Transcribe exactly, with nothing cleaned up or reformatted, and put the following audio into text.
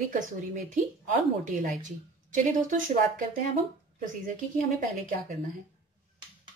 कसूरी मेथी और मोटी इलायची। चलिए दोस्तों, शुरुआत करते हैं अब हम प्रोसीजर की कि हमें पहले क्या करना है।